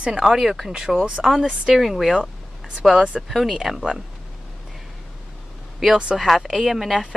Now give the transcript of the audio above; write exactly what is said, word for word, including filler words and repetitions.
And audio controls on the steering wheel, as well as the pony emblem. We also have A M and F